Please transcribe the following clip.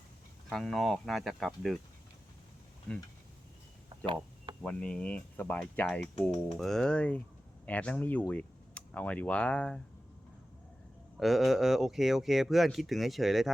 ข้างนอกน่าจะกลับดึก จบวันนี้สบายใจกูเฮ้ย แอดแม่งไม่อยู่อีก เอาไงดีวะ เออเออเออโอเค โอเค เพื่อนคิดถึงเฉยๆเลยถ้า